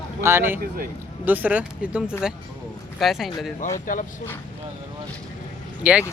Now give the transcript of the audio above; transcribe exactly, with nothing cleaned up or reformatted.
आणि दुसरं हे तुमचंच आहे? काय सांगितलं ते? त्याला घ्या की.